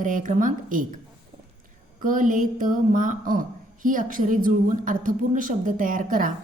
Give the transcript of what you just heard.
पर्याय क्रमांक 1. क, ले, त, मा, अ ही अक्षरे जुळवून अर्थपूर्ण शब्द तयार करा.